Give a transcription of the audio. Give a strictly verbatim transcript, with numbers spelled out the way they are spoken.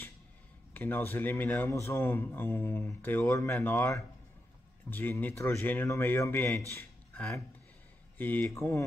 Que nós eliminamos um, um teor menor de nitrogênio no meio ambiente, né? E com